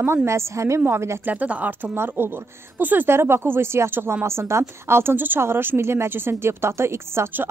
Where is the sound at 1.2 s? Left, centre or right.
Right.